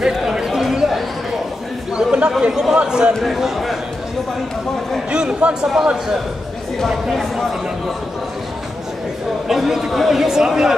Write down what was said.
Gå på nacken, gå på halsen. Jun, chansa på halsen.